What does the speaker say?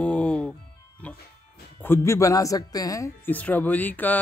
खुद भी बना सकते हैं। स्ट्रॉबेरी का।